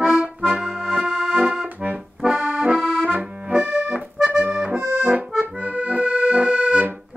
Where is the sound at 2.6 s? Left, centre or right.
Right.